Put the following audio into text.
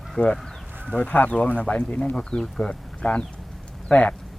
เกิดโดยภาพรวมนะใบมันสีนั่นก็คือเกิดการ แตก